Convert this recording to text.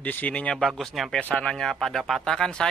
Di sininya bagus, nyampe sananya pada patah kan saya.